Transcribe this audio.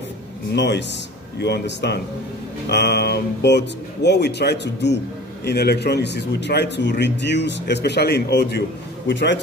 Noise, you understand? But what we try to do in electronics is we try to reduce, especially in audio, we try to